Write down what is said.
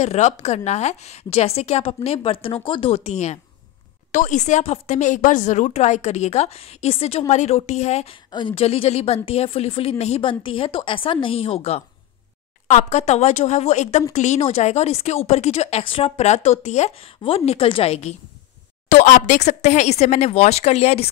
रब करना है, जैसे कि आप अपने बर्तनों को धोती हैं। तो इसे आप हफ्ते में एक बार ज़रूर ट्राई करिएगा। इससे जो हमारी रोटी है जली जली बनती है, फुली फुली नहीं बनती है, तो ऐसा नहीं होगा। आपका तवा जो है वो एकदम क्लीन हो जाएगा और इसके ऊपर की जो एक्स्ट्रा परत होती है वो निकल जाएगी। तो आप देख सकते हैं इसे मैंने वॉश कर लिया है।